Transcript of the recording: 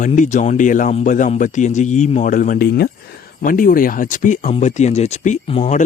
வண்டி ஜாண்டியெல்லாம் 5055 E model வண்டிங்க. வண்டியுடைய HP 55 HP model.